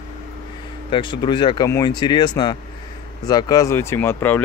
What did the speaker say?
Так что, друзья, кому интересно, заказывайте, мы отправляем.